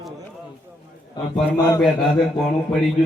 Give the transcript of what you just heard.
પરમાર બેઠા છે, કોણું પડી ગયું.